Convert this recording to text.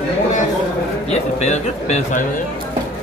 ¿Y ese pedo? ¿Qué pedo es algo?